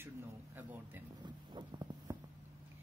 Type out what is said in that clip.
Should know about them.